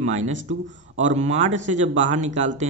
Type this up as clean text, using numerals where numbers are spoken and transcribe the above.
-2, और माड से जब बाहर निकालते हैं।